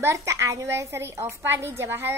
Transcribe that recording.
Birth anniversary of Pandit Jawaharlal.